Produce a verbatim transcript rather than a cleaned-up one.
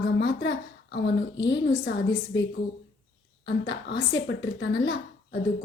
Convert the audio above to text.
ಮಾತ್ರ ಅವನು ಏನು ಸಾಧಿಸಬೇಕು ಅಂತ ಆಸೆ ಪಟ್ಟಿರ್ತಾನಲ್ಲ, ಅದು.